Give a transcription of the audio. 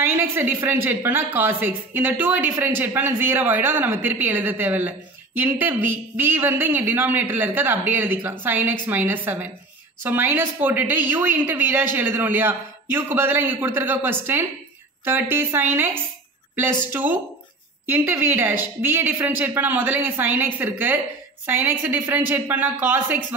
Sin x differentiate பண்ணால் cos x. இந்த 2 differentiate பண்ணால் 0 ஆகிடும். அதை நம்ம திருப்பி எழுத தேவையில்லை. Into we. We வந்து இங்கே டினாமினேட்டரில் இருக்குது, அதை அப்படியே எழுதிக்கலாம். Sin x minus 7. So minus போட்டுட்டு u into v dash எழுதணும் இல்லையா? யூக்கு பதிலாக இங்கே கொடுத்துருக்க question 30 sin x plus 2 into v dash. வியை differentiate பண்ணால் முதல்ல இங்கே sin x இருக்குது. Sin x differentiate பண்ணால் cos x.